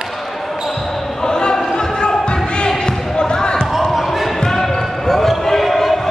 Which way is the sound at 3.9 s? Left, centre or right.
Centre.